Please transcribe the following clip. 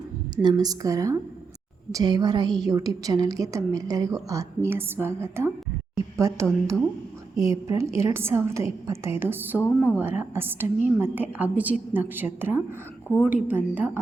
ನಮಸ್ಕಾರ. ಜೈವಾರಾಹಿ ಯೂಟ್ಯೂಬ್ ಚಾನಲ್ಗೆ ತಮ್ಮೆಲ್ಲರಿಗೂ ಆತ್ಮೀಯ ಸ್ವಾಗತ. 21 ಏಪ್ರಿಲ್ 2025 ಸೋಮವಾರ ಅಷ್ಟಮಿ ಮತ್ತು ಅಭಿಜಿತ್ ನಕ್ಷತ್ರ ಕೂಡಿ ಬಂದ.